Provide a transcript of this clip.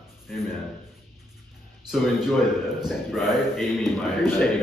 Amen. So enjoy this, right? Amy might, I think.